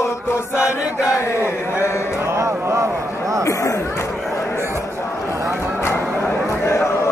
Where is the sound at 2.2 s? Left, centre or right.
Right.